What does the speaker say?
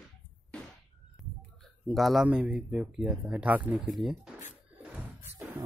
गाला में भी प्रयोग किया जाता है ढाकने के लिए।